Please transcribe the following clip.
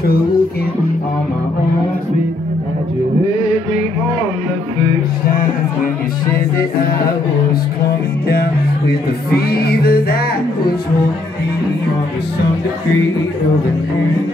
Choking on my own spit. Had you heard me on the first time when you said that I was coming down with a fever that was holding me on to some degree of an